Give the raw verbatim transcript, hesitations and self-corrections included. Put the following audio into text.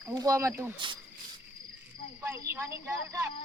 હું કોમ હતું? પૈસાની જરૂર છે.